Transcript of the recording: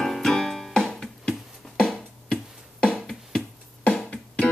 (no speech)